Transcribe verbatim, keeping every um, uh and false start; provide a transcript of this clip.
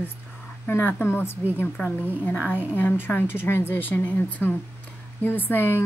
Are not the most vegan friendly, and I am trying to transition into using.